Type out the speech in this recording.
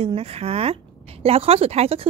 งนะคะ แล้วข้อสุดท้ายก็คือ